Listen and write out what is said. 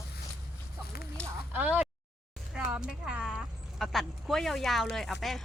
สองลูกนี้เหรอ เออ พร้อมนะคะ เอาตัดขั้วยาวๆเลย เอาแป้ง